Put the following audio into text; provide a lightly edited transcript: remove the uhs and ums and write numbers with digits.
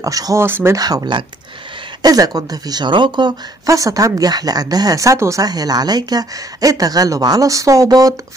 الأشخاص من حولك. إذا كنت في شراكة فستنجح لأنها ستسهل عليك التغلب على الصعوبات.